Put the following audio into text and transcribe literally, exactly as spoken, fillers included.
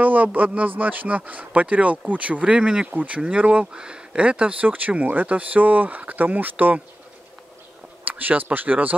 Однозначно потерял кучу времени, кучу нервов. Это все к чему? Это все к тому, что сейчас пошли разговоры.